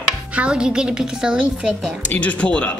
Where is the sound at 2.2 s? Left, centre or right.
Left.